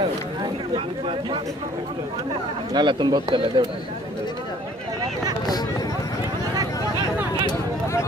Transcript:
ला तुम बहुत कर लेते बेटा।